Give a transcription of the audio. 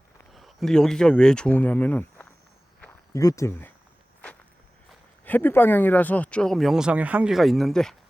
근데 여기가 왜 좋으냐면은 이것 때문에. 햇빛 방향이라서 조금 영상에 한계가 있는데.